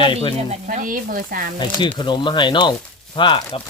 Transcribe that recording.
เพิ่น พอดีเบอร์ 3 ให้ซื้อขนมมาให้น้องผ้ากับ